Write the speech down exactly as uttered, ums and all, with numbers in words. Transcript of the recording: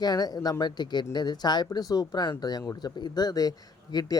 ഒക്കെയാണ് നമ്മുടെ ടിക്കറ്റിന്റെ ഇത്. ചായപ്പൊടി സൂപ്പറാണ് കേട്ടോ, ഞാൻ കുടിച്ചത്. അപ്പോൾ ഇത് ദേ കിട്ടിയ.